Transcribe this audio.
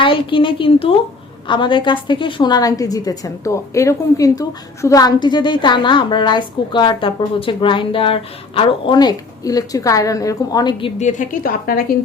পায়েল কিনে কিন্তু আমাদের কাছ থেকে সোনার আংটি জিতেছেন। তো এরকম কিন্তু শুধু আংটি যে দেই তা না, আমরা রাইস কুকার, তারপর হচ্ছে গ্রাইন্ডার, আরও অনেক ইলেকট্রিক আয়রন, এরকম অনেক গিফট দিয়ে থাকি। তো আপনারা কিন্তু